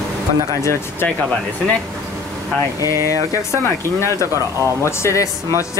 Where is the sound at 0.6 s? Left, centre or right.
Left.